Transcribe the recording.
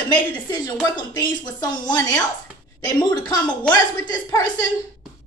Made a decision to work on things with someone else. They moved to calmer waters with this person.